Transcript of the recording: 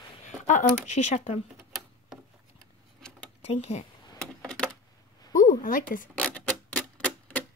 Uh-oh, she shut them. Dang it. Ooh, I like this.